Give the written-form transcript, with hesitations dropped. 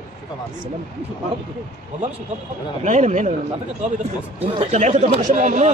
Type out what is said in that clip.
السلام. والله مش مطابق. إحنا هنا من هنا. على فكرة الطوابق ده في طب لعبت انت في مركز الشباب العمرانية.